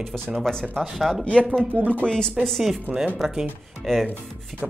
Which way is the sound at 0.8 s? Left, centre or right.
Centre.